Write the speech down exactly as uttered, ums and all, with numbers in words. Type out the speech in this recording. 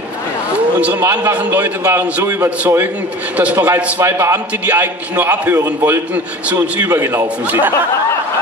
Unsere Mahnwachenleute waren so überzeugend, dass bereits zwei Beamte, die eigentlich nur abhören wollten, zu uns übergelaufen sind.